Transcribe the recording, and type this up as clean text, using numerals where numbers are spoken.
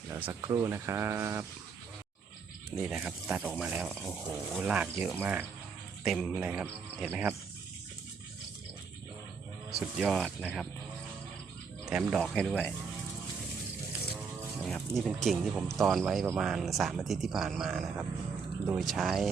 เดี๋ยวสักครู่นะครับ นี่นะครับตัดออกมาแล้ว โอ้โหรากเยอะมาก เต็มเลยครับ เห็นไหมครับ สุดยอดนะครับ แถมดอกให้ด้วยนะครับ นี่เป็นกิ่งที่ผมตอนไว้ประมาณ 3 อาทิตย์ที่ผ่านมานะครับ โดยใช้